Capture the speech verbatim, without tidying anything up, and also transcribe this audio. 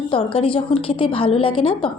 তরকারি যখন খেতে ভালো লাগে না তখন।